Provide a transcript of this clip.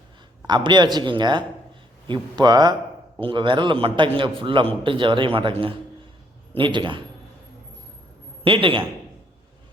அப்படியே வச்சுக்கோங்க. இப்போ உங்கள் விரலை மட்டக்குங்க, ஃபுல்லாக முட்டிஞ்ச வரையும் மட்டக்குங்க. நீட்டுங்க, நீட்டுங்க.